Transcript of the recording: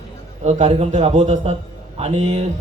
कार्यक्रम ते राबवत असतात आणि.